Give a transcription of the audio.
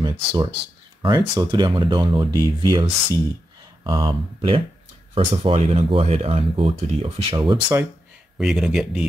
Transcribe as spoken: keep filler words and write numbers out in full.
Source. All right, so today I'm going to download the V L C um, player. First of all, you're going to go ahead and go to the official website where you're going to get the